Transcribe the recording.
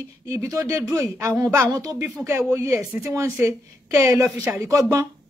ibi tó dé dúró yìí, àwọn ọba àwọn tó bí fún, kẹ́ ẹ wo iye ẹ̀sìn tí wọ́n ń ṣe, kẹ́ ẹ lọ fi ṣàríkọ́gbọ́n.